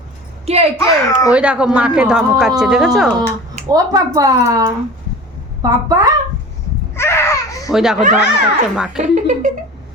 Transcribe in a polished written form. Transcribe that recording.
কে কে? ওই দেখো মাকে ধমকাচ্ছে, দেখেছো? ও পাপা, পাপা। ওই দেখো ধমকাচ্ছে মাকে।